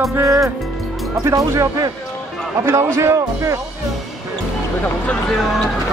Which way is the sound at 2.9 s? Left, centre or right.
Right.